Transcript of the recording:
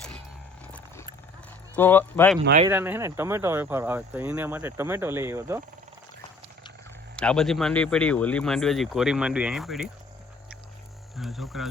તો ભાઈ માયરાને હે ને ટમેટો વેફર આવે તો એને માટે ટમેટો લઈ આવ્યો હતો. આ બધી માંડવી પડી, ઓલી માંડવી હજી કોરી માંડવી અહીં પડી. છોકરા.